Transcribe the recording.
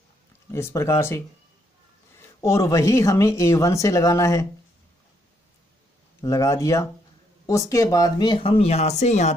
इस प्रकार से। और वही हमें A1 से लगाना है, लगा दिया। उसके बाद में हम यहाँ से यहाँ।